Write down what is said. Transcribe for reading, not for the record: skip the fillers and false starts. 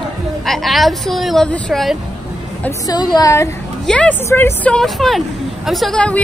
I absolutely love this ride. I'm so glad. Yes, this ride is so much fun. I'm so glad we